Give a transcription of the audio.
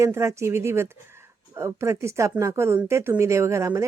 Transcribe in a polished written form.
यंत्राची विधिवत प्रतिष्ठापना करून ते तुम्ही देवघरामध्ये.